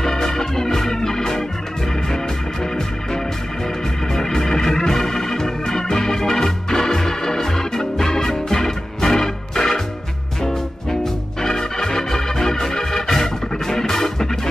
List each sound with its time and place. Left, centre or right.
0.0 s organ: centre
10.4 s music: centre
11.4 s organ: centre